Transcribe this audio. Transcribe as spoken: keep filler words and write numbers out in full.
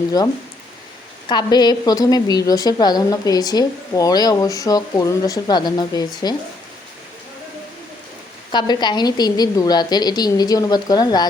কাব্যে প্রথমে বীররসের প্রাধান্য পেয়েছে, পরে অবশ্য করুণ রসের প্রাধান্য পেয়েছে। কাব্যের কাহিনী তিন দিন দু রাতের। এটি ইংরেজি অনুবাদ করেন রাজ।